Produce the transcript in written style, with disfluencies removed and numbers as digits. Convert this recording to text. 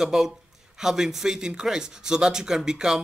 About having faith in Christ so that you can become